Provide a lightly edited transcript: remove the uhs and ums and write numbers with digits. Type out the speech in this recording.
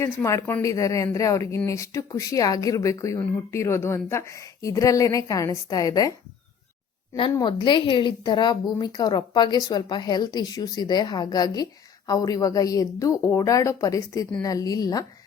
ಮಾಡ್ಕೊಂಡಿದ್ದಾರೆ ಅಂದರೆ ಅವ್ರಿಗಿನ್ನೆಷ್ಟು ಖುಷಿ ಆಗಿರಬೇಕು ಇವನು ಹುಟ್ಟಿರೋದು ಅಂತ ಇದರಲ್ಲೇ ಕಾಣಿಸ್ತಾ ಇದೆ. ನಾನು ಮೊದಲೇ ಹೇಳಿದ ಥರ ಭೂಮಿಕಾ ಅವ್ರ ಅಪ್ಪಗೆ ಸ್ವಲ್ಪ ಹೆಲ್ತ್ ಇಶ್ಯೂಸ್ ಇದೆ. ಹಾಗಾಗಿ ಅವ್ರು ಇವಾಗ ಎದ್ದು ಓಡಾಡೋ ಪರಿಸ್ಥಿತಿನಲ್ಲಿಲ್ಲ.